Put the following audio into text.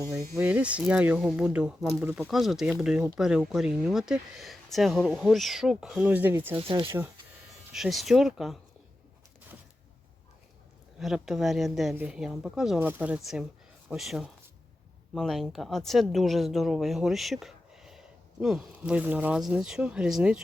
Виріс. Я його вам буду показувати, я буду його переукорінювати. Це горшок, ну ось дивіться, оце ось шестерка. Граптоверія Дебі. Я вам показувала перед цим. Ось маленька. А це дуже здоровий горщик. Ну, видно різницю.